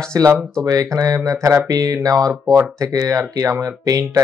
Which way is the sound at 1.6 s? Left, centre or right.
Right.